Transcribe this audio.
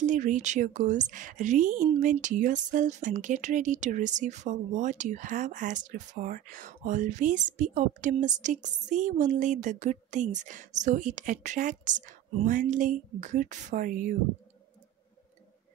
Reach your goals, reinvent yourself and get ready to receive for what you have asked for. Always be optimistic, see only the good things, so it attracts only good for you.